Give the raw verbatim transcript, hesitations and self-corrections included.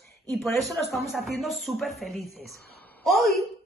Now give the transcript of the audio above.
Y por eso lo estamos haciendo súper felices. Hoy.